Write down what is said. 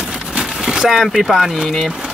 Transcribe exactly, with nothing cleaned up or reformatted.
Sempre i panini.